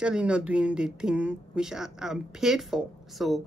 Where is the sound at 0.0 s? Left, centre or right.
Centre.